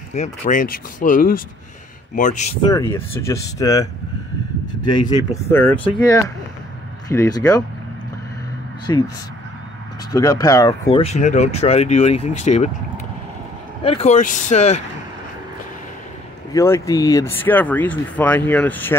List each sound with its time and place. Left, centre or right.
0.1 s speech: left
2.7 s speech: centre
8.8 s speech: centre
10.1 s speech: centre
13.8 s speech: left
16.5 s speech: centre